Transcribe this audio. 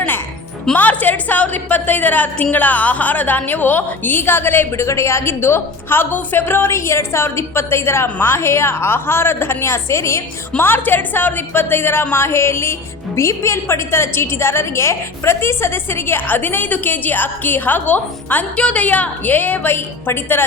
March 2025ರ ತಿಂಗಳ ಆಹಾರ ಧಾನ್ಯವು ಈಗಾಗಲೇ ಬಿಡುಗಡೆಯಾಗಿದ್ದು ಹಾಗೂ ಫೆಬ್ರವರಿ 2025ರ ಮಾಹೆಯ ಆಹಾರ ಧಾನ್ಯ ಸೇರಿ ಮಾರ್ಚ್ 2025ರ ಮಾಹೆಯಲ್ಲಿ ಬಿಪಿಎಲ್ ಪಡಿತರ ಚೀಟಿದಾರರಿಗೆ ಪ್ರತಿ ಸದಸ್ಯರಿಗೆ 15 ಕೆಜಿ ಅಕ್ಕಿ ಹಾಗೂ ಅಂತ್ಯೋದಯ ಎಎವೈ ಪಡಿತರ.